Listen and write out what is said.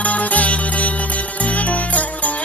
(no speech)